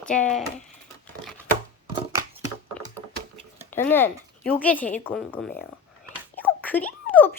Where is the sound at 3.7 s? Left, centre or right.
Centre.